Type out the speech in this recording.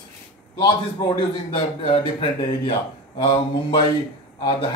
Cloth is produced in the different area. Mumbai, the